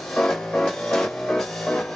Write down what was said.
(no speech)